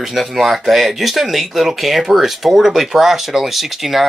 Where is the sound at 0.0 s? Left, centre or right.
Centre.